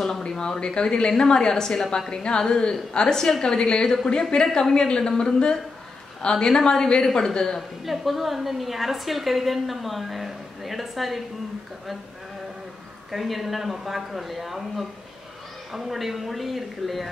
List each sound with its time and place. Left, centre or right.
0.3 s a woman's voice: centre
7.8 s a woman's voice: centre
13.1 s a woman's voice: centre